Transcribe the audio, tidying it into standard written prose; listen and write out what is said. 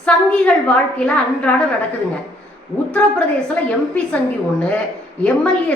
சங்கிகள் வாழ்க்கையில அன்றாட நடக்குதுங்க. உத்தரப்பிரதேசல எம்பி சங்கி ஒண்ணு, எம்எல்ஏ.